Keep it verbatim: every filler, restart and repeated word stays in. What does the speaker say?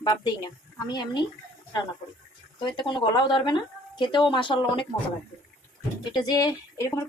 ভাপ দিই না, আমি এমনি রান্না করি। তো এতে কোনো গলাও ধরবে না, খেতেও মাশাআল্লাহ অনেক মজা লাগবে। এটা যে এরকম।